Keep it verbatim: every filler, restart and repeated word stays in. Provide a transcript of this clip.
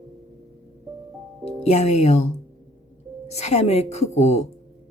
야훼여, 사람을 크고.